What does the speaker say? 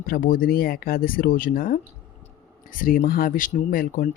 ప్రబోధిని ఏకాదశి రోజున శ్రీ మహావిష్ణువు మేల్కొంటారు.